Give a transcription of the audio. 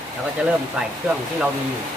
เราก็จะเริ่มใส่เครื่องที่เรามีอยู่